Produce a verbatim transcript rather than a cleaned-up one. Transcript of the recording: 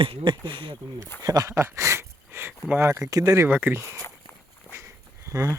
बेहोश कर दिया तुमने. माँ का, किधर है बकरी? हाँ?